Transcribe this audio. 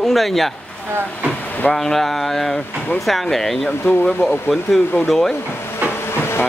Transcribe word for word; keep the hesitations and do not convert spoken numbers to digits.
Cũng đây nhỉ? À. Vâng, là cũng sang để nghiệm thu cái bộ cuốn thư câu đối. À,